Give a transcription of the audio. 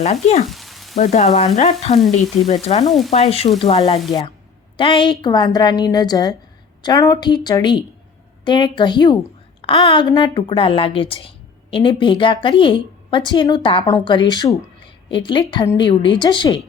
લાગ્યા. બધા વાંદરા ઠંડીથી બચવાનો ઉપાય શોધવા લાગ્યા. ત્યાં એક વાંદરાની નજર ચણોઠી ચડી. તેણે કહ્યું, આ આગના ટુકડા લાગે છે. એને ભેગા કરીએ, પછી એનું તાપણું કરીશું એટલે ઠંડી ઉડી જશે.